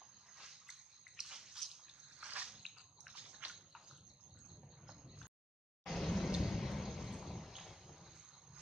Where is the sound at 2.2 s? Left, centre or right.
Right.